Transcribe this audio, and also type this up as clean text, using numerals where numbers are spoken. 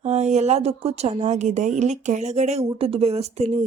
ಎಲ್ಲದಕ್ಕೂ ಚೆನ್ನಾಗಿದೆ. ಇಲ್ಲಿ ಕೆಳಗಡೆ ಊಟದ ವ್ಯವಸ್ಥೆನೂ.